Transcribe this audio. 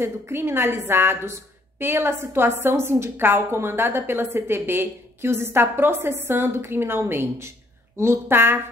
Sendo criminalizados pela situação sindical comandada pela CTB, que os está processando criminalmente. Lutar.